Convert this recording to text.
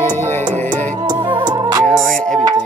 Yeah, everything.